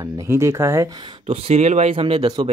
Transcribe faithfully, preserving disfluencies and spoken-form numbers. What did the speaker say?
नहीं देखा है। तो सीरियल वाइज हमने दसों।